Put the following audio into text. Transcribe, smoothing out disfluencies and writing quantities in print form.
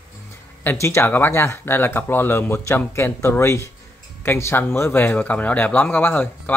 Em xin chào các bác nha. Đây là cặp loa L100 Canterbury canh xanh mới về và cặp này nó đẹp lắm các bác ơi. Các